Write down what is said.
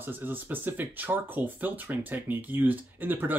Is a specific charcoal filtering technique used in the production.